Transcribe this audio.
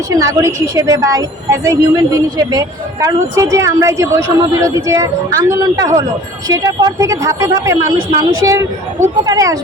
দেশের নাগরিক হিসেবে বা as a human being হিসেবে। কারণ হচ্ছে যে আমরা এই যে বৈষম্য বিরোধী যে আন্দোলনটা হলো, সেটার পর থেকে ধাপে ধাপে মানুষ মানুষের উপকারে আসবে।